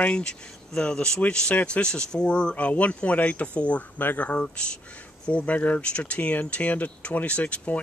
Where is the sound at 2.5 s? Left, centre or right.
Left.